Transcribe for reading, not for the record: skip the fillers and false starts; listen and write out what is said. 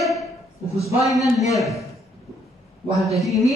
وفي spinal nerve، 31 يمين.